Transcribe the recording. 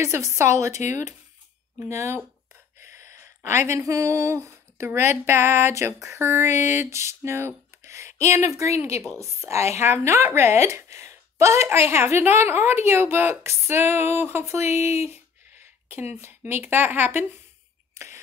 Of Solitude. Nope. Ivanhoe, The Red Badge of Courage. Nope. Anne of Green Gables. I have not read, but I have it on audiobook, so hopefully can make that happen.